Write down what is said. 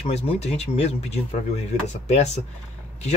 Mas muita gente mesmo pedindo para ver o review dessa peça, que já